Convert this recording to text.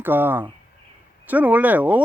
그러니까 저는 원래 5월.